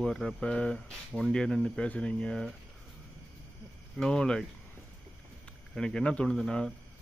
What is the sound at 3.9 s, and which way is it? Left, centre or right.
Speech, centre.